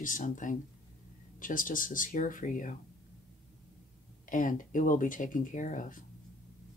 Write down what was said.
Something. Justice is here for you, and it will be taken care of.